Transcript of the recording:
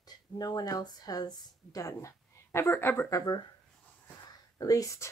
no one else has done. Ever, ever, ever. At least